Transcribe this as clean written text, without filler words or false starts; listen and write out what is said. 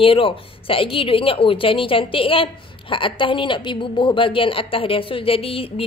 Nyerong. Sekejap lagi duk ingat, oh macam ni cantik kan. Hak atas ni nak pergi bubuh bahagian atas dia. So jadi.